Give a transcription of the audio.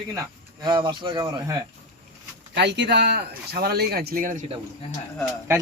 কিনা? হ্যাঁ, master camera. হ্যাঁ। কালকে তা সাবান লেগে কাঁদছিলি কেন সেটা বল। হ্যাঁ। হ্যাঁ।